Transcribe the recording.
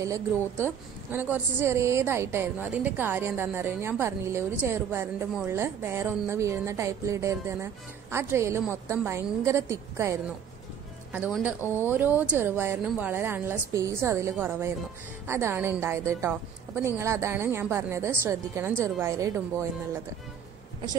Growth അങ്ങനെ കുറച്ച് ചെറിയതായിട്ടായിരുന്നു. അതിന്റെ കാര്യം എന്താണെന്നറിയോ, ഞാൻ പറഞ്ഞില്ലേ ഒരു ചെറുപയറിന്റെ മുകളിൽ വേറെ ഒന്ന് വീഴുന്ന ടൈപ്പിൽ ഇടരുതെന്ന്. ആ ട്രേയിൽ മൊത്തം ഭയങ്കര തിക്കായിരുന്നു. അതുകൊണ്ട് ഓരോ ചെറുപയറിനും വളരാനുള്ള സ്പേസ് അതിൽ കുറവായിരുന്നു. അതാണ് ഉണ്ടായത് കേട്ടോ. അപ്പോൾ നിങ്ങളതാണ് ഞാൻ പറഞ്ഞത്, ശ്രദ്ധിക്കണം ചെറുപയർ ഇടുമ്പോൾ എന്നുള്ളത്. പക്ഷെ